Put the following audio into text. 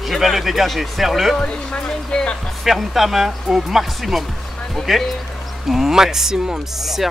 Je vais le dégager. Serre-le. Ferme ta main au maximum. Ok? Maximum, serre.